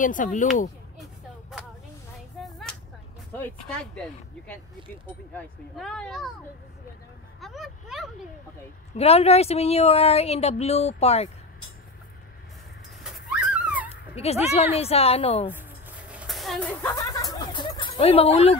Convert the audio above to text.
Yun sa blue. It's so boring, like the last time. So it's tagged then. You can open your eyes when you No, this is good. This is good. Never mind. I want grounders. Okay. Grounders when you are in the blue park. Because this one is ano. Uy, mahulog.